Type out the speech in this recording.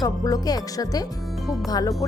সবগুলোকে একসাথে খুব ভালো করে।